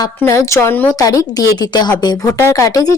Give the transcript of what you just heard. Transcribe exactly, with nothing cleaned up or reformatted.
আপনার জন্ম তারিখ দিয়ে দিতে হবে, ভোটার কার্ডে যে।